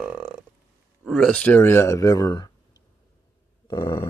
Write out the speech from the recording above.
rest area I've ever